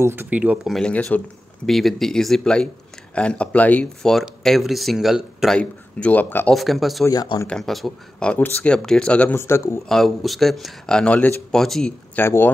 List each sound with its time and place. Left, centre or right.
0.0 s speech: right
0.3 s speech: right
0.8 s speech: centre
1.7 s speech: centre; by 3.8 s left
3.8 s speech: centre
5.6 s speech: left
6.5 s speech: centre
7.1 s speech: left
7.4 s speech: centre
8.2 s speech: centre
9.3 s speech: left
9.8 s speech: centre
10.9 s speech: centre
12.2 s speech: left